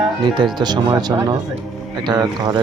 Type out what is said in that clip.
নির্ধারিত সময়ের জন্য একটা ঘরের।